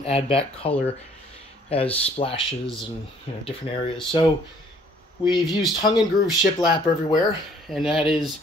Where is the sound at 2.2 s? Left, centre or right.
Left.